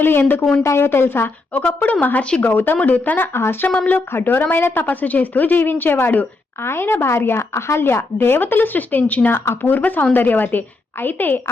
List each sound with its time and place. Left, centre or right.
0.0 s a woman's voice: left
3.3 s speech: left
3.8 s a woman's voice: left
4.1 s a woman's voice: left
9.3 s speech: left
9.7 s a woman's voice: left